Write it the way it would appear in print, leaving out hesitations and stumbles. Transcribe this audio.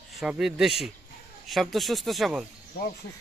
সবই দেশি, সব তো সুস্থ সবল। সব সুস্থ।